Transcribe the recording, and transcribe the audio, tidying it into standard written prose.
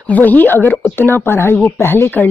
वहीं अगर उतना पढ़ाई वो पहले कर।